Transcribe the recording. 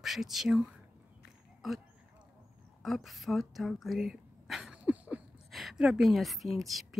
Oprzeć się ob fotogry robienia zdjęć.